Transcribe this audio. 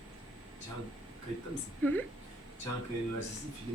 Kayıtta mısın? Hı hı. Çankaya Üniversitesi Film